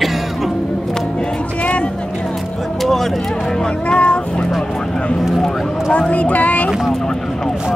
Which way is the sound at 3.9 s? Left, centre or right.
Left.